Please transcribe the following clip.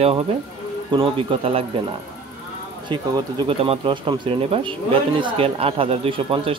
দেওয়া হবে, কোনো অভিজ্ঞতা লাগবে না। শিক্ষাগত যোগ্যতা মাত্র অষ্টম শ্রেণী পাস। বেতন স্কেল ৮,২৫০।